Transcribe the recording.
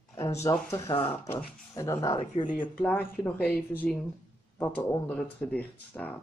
En zat te gapen. En dan laat ik jullie het plaatje nog even zien wat er onder het gedicht staat.